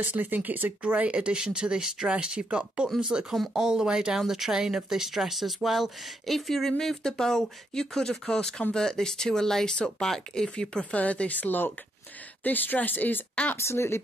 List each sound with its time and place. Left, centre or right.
0.0 s speech: right
0.8 s speech: right
1.4 s speech: centre; by 10.9 s left
10.9 s speech: left
13.6 s speech: left